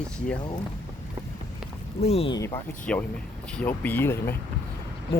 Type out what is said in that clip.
เขียว นี่ปลาเขียวเห็นไหมเขียวปีเลยเห็นไหม